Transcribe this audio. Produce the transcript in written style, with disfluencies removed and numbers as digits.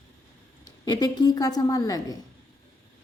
এতে কি কাঁচামাল লাগে?